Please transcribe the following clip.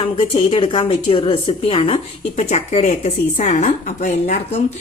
നമുക്ക് ചെയ്തെടുക്കാൻ പറ്റിയ ഒരു റെസിപ്പിയാണ്. ഇപ്പൊ ചക്കയുടെയൊക്കെ സീസണാണ്. അപ്പോൾ എല്ലാവർക്കും